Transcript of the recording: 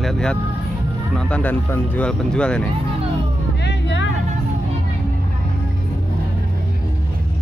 Lihat-lihat penonton dan penjual-penjual ini.